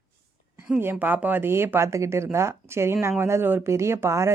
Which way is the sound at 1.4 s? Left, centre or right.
Right.